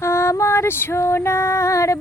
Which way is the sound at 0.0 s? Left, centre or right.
Left.